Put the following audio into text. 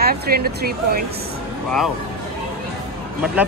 I have 303 points. Wow. मतलब।